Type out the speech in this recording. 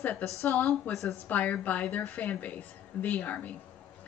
That the song was inspired by their fan base, the ARMY.